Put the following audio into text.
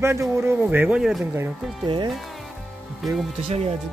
일반적으로 뭐 왜건이라든가 이런 끌 때 왜건부터 시작해가지고.